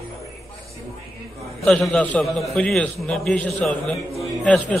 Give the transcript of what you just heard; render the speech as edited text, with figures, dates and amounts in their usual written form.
تحصیلدار صٲب نہٕ، پُلیٖس نہٕ، DC صٲب نہٕ، SP۔